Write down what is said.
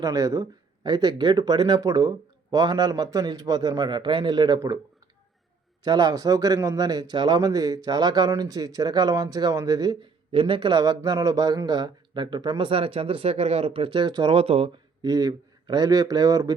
లేదు. అయితే గేటు పడినప్పుడు వాహనాలు మొత్తం నిలిచిపోతాయి అన్నమాట. ట్రైన్ వెళ్ళేటప్పుడు చాలా అసౌకర్యంగా ఉందని చాలామంది చాలా కాలం నుంచి చిరకాల వాంఛగా ఉంది. ఇది ఎన్నికల వాగ్దానంలో భాగంగా డాక్టర్ పెమ్మసాని చంద్రశేఖర్ గారు ప్రత్యేక చొరవతో ఈ రైల్వే ఫ్లైఓవర్.